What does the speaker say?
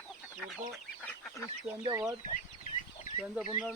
Burada 3 bende var. Ben de bunların.